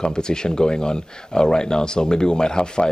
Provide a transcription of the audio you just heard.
Competition going on right now, so maybe we might have 5.